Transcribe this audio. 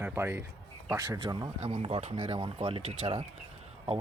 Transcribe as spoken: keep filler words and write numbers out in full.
বাড়ির পাশের জন্য এমন গঠনের, এমন কোয়ালিটির চারা।